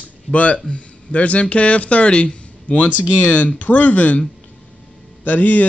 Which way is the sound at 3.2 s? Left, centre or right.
Left.